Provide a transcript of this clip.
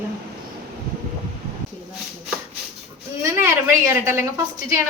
ഇന്ന് നേരം വൈകാറിട്ട്, അല്ലെങ്കിൽ ഫസ്റ്റ് ചെയ്യണ.